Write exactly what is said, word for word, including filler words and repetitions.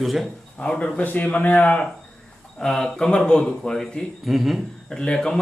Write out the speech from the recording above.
છે? પાવડર પછી મને આ અ, કમર બહુ દુખવા આવી હતી. હમ હમ એટલે કમર.